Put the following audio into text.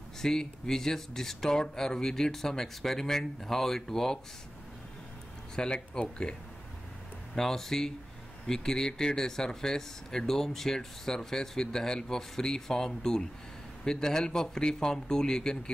See, we just distort or we did some experiment how it works. Select OK. Now see, we created a surface, a dome shaped surface with the help of freeform tool. With the help of freeform tool, you can